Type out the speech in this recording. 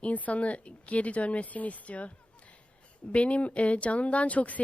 İnsanı geri dönmesini istiyor. Benim canımdan çok.